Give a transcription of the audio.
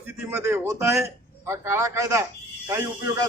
स्थितीमध्ये होत आहे. हा काळा कायदा काही उपयोगाचा.